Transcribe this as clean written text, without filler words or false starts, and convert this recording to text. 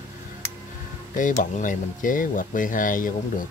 Cái bọng này mình chế quạt B2 vô cũng được.